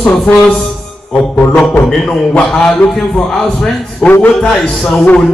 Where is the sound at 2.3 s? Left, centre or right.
Left.